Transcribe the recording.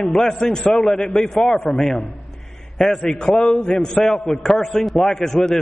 Blessing, so let it be far from him. As he clothed himself with cursing, like as with his